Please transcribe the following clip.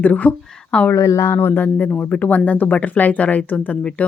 ಅವಳು ಎಲ್ಲ ಒಂದೊಂದೇ ನೋಡಿಬಿಟ್ಟು, ಒಂದಂತೂ ಬಟರ್ಫ್ಲೈ ಥರ ಇತ್ತು ಅಂತಂದ್ಬಿಟ್ಟು.